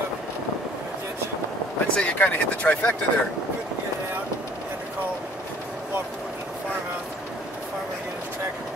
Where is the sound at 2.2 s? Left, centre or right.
Left.